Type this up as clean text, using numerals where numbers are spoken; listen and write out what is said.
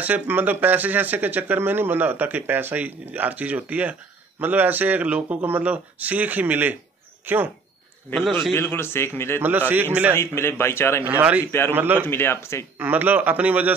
ऐसे मतलब पैसे शैसे के चक्कर में नहीं बंदा होता कि पैसा ही हर चीज़ होती है, मतलब ऐसे एक लोगों को मतलब सीख ही मिले, क्यों? मतलब बिल्कुल सीख मिले, मतलब सीख मिले, मिले, भाईचारा मिले, हमारी प्यार मतलब मिले आपसे, मतलब अपनी वजह।